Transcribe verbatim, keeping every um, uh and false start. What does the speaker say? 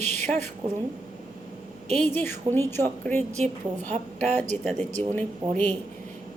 বিশ্বাস করুন, এই যে শনিচক্রের যে প্রভাবটা যে তাদের জীবনে পড়ে।